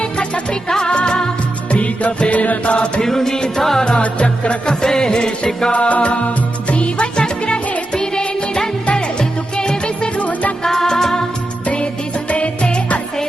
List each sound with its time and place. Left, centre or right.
0.7 s music: left
1.7 s music: left
3.0 s music: centre
4.0 s music: left
4.6 s music: left
5.7 s music: left
9.6 s music: left
10.2 s music: left
10.6 s music: centre
12.3 s music: left